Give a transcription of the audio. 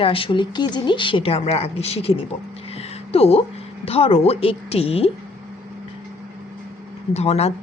আসলে কি জিনিস সেটা আমরা আগে শিখে নিব। তো ধরো একটি ধনাত্মক।